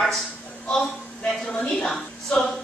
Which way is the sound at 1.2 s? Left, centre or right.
Left.